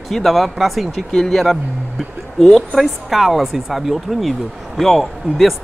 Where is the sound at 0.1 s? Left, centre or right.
Centre.